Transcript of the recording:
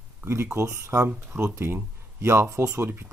Glikoz hem protein, yağ, fosfolipid.